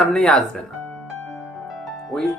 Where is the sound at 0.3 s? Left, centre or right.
Centre.